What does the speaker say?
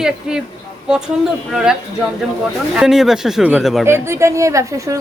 একটি পছন্দ প্রোডাক্ট জমজম কটন। এটা নিয়ে ব্যবসা শুরু করতে পারবে। এই দুইটা নিয়ে ব্যবসা শুরু।